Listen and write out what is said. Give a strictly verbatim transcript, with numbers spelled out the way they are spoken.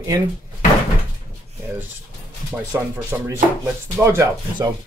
In, as my son, for some reason, lets the dogs out. So.